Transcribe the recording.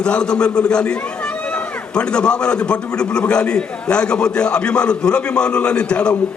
తారతమ్యములు కానీ, పండిత భామరాజు పట్టు విడుపులు కానీ, లేకపోతే అభిమాన దురభిమానులని తేడా.